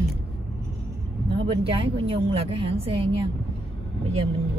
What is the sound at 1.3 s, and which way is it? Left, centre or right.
A woman's voice, centre.